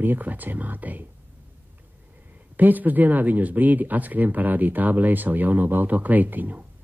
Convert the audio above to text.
Prieku vecai mātei. Pēcpusdienā viņa uz brīdi atskrien parādīt ābelei savu jauno balto kleitiņu.